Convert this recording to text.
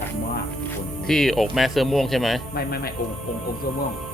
มากทุกคน ที่อกแม่เสื้อม่วงใช่ไหม ไม่ไม่ไม่องค์เสื้อม่วง